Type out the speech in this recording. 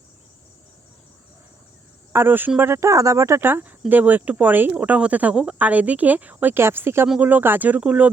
আর রসুন বাটাটা, আদা বাটাটা দেবো একটু পরেই, ওটা হতে থাকুক। আর এদিকে ওই ক্যাপসিকামগুলো, গাজরগুলো,